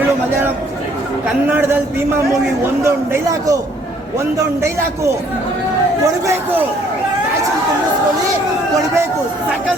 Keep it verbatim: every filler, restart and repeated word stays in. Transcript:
ಮಲಯಾಳಂ, ಕನ್ನಡದಲ್ಲಿ ಭೀಮಾ ಮೂವಿ ಒಂದೊಂದು ಡೈಲಾಗು ಒಂದೊಂದು ಡೈಲಾಗು ಕೊಡಬೇಕು. ಪ್ಯಾಷನ್ ತುಂಬಿಸ್ಕೊಳ್ಳಿ, ಕೊಡಬೇಕು. ಸಖತ್.